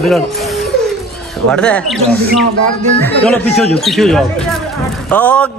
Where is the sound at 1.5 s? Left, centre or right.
Centre.